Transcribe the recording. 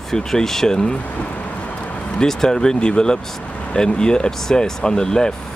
Filtration, this Terrapin develops an ear abscess on the left.